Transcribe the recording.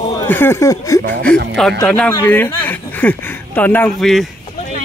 น้องมาทำงาน ตอนนั่งฟรี ตอนนั่งฟรี